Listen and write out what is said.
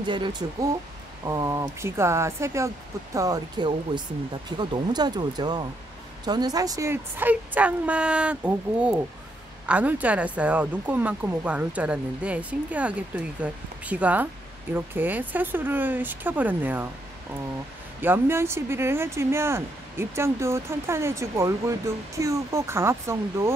제를 주고 비가 새벽부터 이렇게 오고 있습니다. 비가 너무 자주 오죠. 저는 사실 살짝만 오고 안 올 줄 알았어요. 눈곱만큼 오고 안 올 줄 알았는데 신기하게 또 이거 비가 이렇게 세수를 시켜버렸네요. 옆면 시비를 해주면 입장도 탄탄해지고 얼굴도 키우고 강압성도.